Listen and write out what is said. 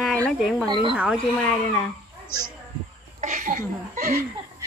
Mai nói chuyện bằng điện thoại chị Mai đây nè.